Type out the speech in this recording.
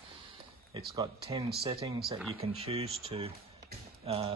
It's got 10 settings that you can choose to